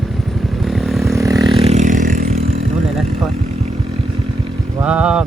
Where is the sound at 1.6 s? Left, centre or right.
Right.